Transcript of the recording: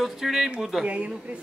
Eu tirei muda. E aí não precisa.